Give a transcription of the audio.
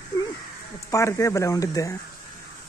పారితే భలే ఉండిద్ది.